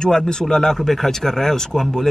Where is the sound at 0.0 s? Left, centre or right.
Left.